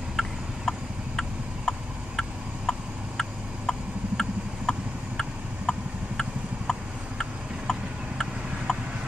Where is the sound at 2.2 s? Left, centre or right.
Centre.